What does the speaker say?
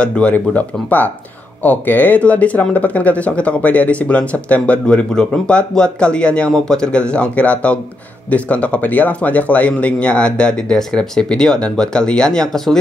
2024. Oke, itulah dia cara mendapatkan gratis ongkir Tokopedia edisi bulan September 2024. Buat kalian yang mau voucher gratis ongkir atau diskon Tokopedia, langsung aja klaim, linknya ada di deskripsi video. Dan buat kalian yang kesulitan